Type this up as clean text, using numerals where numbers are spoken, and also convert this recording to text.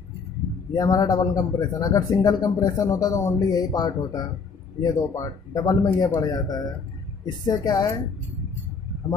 ये हमारा double compression. अगर सिंगल कंप्रेशन होता तो ओनली यही पार्ट होता, ये दो पार्ट, डबल में ये बढ़ जाता है। इससे क्या है,